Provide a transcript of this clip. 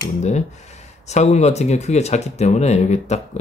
근데 사군 같은 게 크게 작기 때문에 여기 딱.